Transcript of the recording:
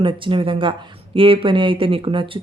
నచ్చిన విధంగా ఏ పని అయితే నీకు నచ్చుతుందో.